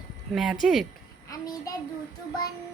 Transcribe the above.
Magic. আমি এটা দুটো।